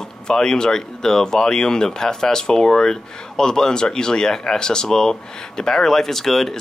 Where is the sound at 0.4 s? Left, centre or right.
Left.